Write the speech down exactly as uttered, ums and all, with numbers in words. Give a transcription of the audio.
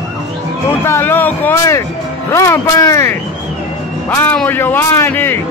Tú estás loco, eh. ¡Rompe! Vamos, Giovanni.